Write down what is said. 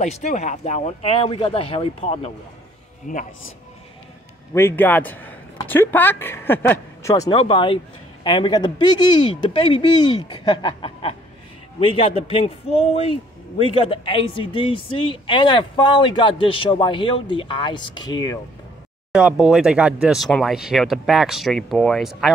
They still have that one. And we got the Harry Potter one. Nice. We got Tupac. Trust nobody. And we got the Biggie, the Baby Beak. We got the Pink Floyd. We got the AC/DC. And I finally got this show right here, the Ice Cube. I believe they got this one right here, the Backstreet Boys. I